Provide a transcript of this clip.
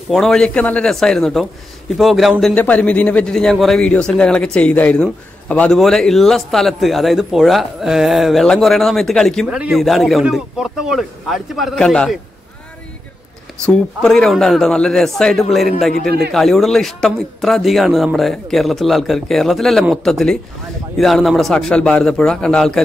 പോണ വഴിയൊക്കെ നല്ല രസമായിരുന്നു കേട്ടോ. ഇപ്പോൾ ഗ്രൗണ്ടിന്റെ പരിമിതിനെ പറ്റിയിട്ട് ഞാൻ കുറേ വീഡിയോസും കാര്യങ്ങളൊക്കെ ചെയ്തായിരുന്നു. അപ്പോൾ അതുപോലെ ഉള്ള സ്ഥലത്ത്, അതായത് പുഴ വെള്ളം കുറയണ സമയത്ത് കളിക്കും. ഇതാണ് ഗ്രൗണ്ട്, കണ്ട സൂപ്പർ ഗ്രൗണ്ടാണ് കേട്ടോ. നല്ല രസമായിട്ട് പിള്ളേർ ഉണ്ടാക്കിയിട്ടുണ്ട്. കളിയോടുള്ള ഇഷ്ടം ഇത്ര അധികമാണ് നമ്മുടെ കേരളത്തിലുള്ള ആൾക്കാർ, കേരളത്തിലല്ല മൊത്തത്തിൽ. ഇതാണ് നമ്മുടെ സാക്ഷാൽ ഭാരതപ്പുഴ. കണ്ട ആൾക്കാർ.